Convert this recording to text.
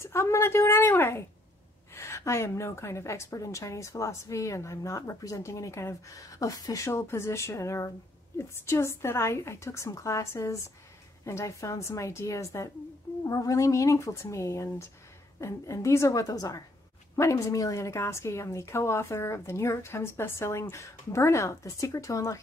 I'm gonna do it anyway. I am no kind of expert in Chinese philosophy, and I'm not representing any kind of official position, or it's just that I took some classes and I found some ideas that were really meaningful to me, and these are what those are. My name is Amelia Nagoski. I'm the co-author of the New York Times bestselling Burnout, The Secret to Unlocking